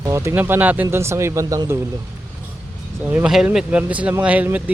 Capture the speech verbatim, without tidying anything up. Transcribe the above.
O, tignan pa natin doon sa may bandang dulo. So may mga helmet, meron din silang mga helmet dito.